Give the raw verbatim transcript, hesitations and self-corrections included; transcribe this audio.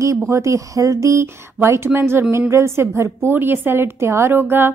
बहुत ही healthy vitamins और mineral से भरपूर ये सैलेड तैयार होगा।